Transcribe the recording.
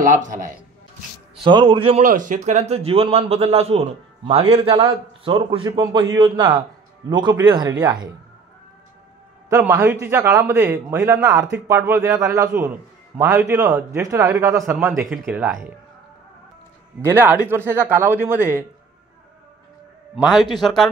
लाभ झाला आहे. सौर ऊर्जेमुळे शेतकऱ्यांचं जीवनमान बदललं असून मागेल त्याला सौर कृषी पंप ही योजना लोकप्रिय झालेली आहे. तर महायुतीच्या काळामध्ये महिलांना आर्थिक पाठबळ देण्यात आलेलं असून महायुतीनं ज्येष्ठ नागरिकांचा सन्मान देखील केलेला आहे. गेल्या 2.5 वर्षाच्या कालावधीमध्ये महायुती सरकार.